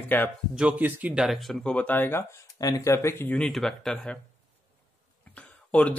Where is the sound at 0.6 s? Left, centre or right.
Centre.